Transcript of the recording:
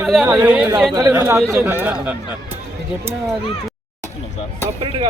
మీరు చెప్పిన అది. సపరేట్గా.